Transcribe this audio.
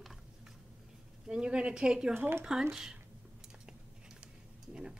Then you're going to take your hole punch. You're going to